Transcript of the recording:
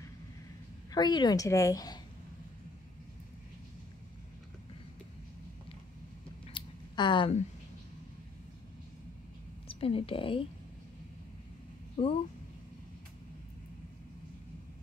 How are you doing today? It's been a day. Ooh.